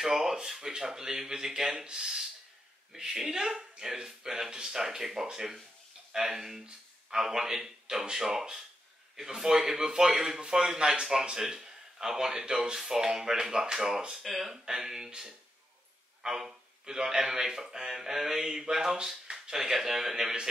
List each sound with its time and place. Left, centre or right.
0.0 s speech: centre
12.3 s speech: right
12.7 s speech: centre
14.2 s speech: centre
14.5 s speech: centre